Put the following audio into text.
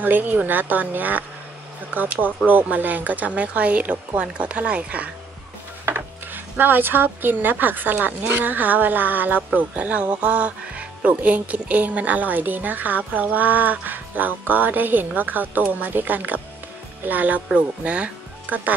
เล็กอยู่นะตอนนี้ แล้วก็พวกโรคแมลงก็จะไม่ค่อยรบกวนเขาเท่าไหร่ค่ะ แม่ออยชอบกินนะผักสลัดเนี่ยนะคะ เวลาเราปลูกแล้วเราก็ปลูกเองกินเองมันอร่อยดีนะคะ เพราะว่าเราก็ได้เห็นว่าเขาโตมาด้วยกันกับ เวลาเราปลูกนะ ก็ตัด